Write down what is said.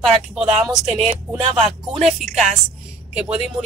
Para que podamos tener una vacuna eficaz que pueda inmunizar.